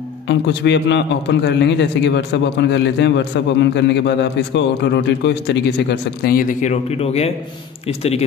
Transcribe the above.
हम कुछ भी अपना ओपन कर लेंगे, जैसे कि व्हाट्सअप ओपन कर लेते हैं। व्हाट्सअप ओपन करने के बाद आप इसको ऑटो रोटेट को इस तरीके से कर सकते हैं। ये देखिए रोटेट हो गया है इस तरीके।